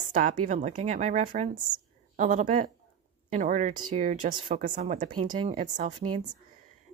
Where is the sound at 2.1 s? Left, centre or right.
Right.